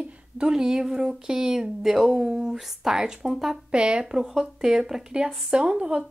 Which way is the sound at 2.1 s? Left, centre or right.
Right.